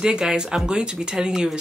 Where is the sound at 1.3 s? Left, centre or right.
Centre.